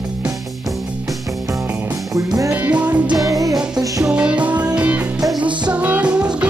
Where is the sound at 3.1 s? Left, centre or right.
Right.